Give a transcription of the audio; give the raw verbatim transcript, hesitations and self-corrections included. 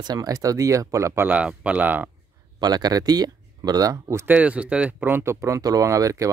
Estos días para la, para la, para la, para la carretilla, ¿verdad? Ustedes, ustedes pronto, pronto lo van a ver que va.